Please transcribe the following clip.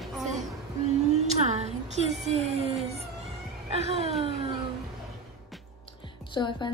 Mwah, kisses. Oh. So I finally